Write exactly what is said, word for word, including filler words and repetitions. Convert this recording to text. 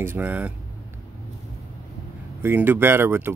Man. We can do better with the